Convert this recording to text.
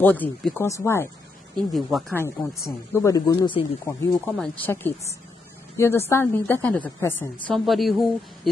Because why? In the waka im own thing. Nobody go know say they come. He will come and check it. You understand me? That kind of a person. Somebody who is.